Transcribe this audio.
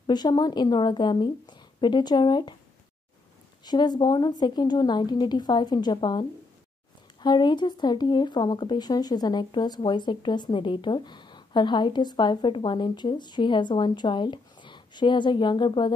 Bishamon in Noragami, Pidecheret. She was born on 2nd June 1985 in Japan. Her age is 38. From occupation, she is an actress, voice actress, narrator. Her height is 5 feet 1 inches. She has one child. She has a younger brother.